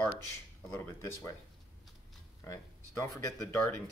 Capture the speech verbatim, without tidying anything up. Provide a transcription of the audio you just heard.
Arch a little bit this way, right? So don't forget the darting.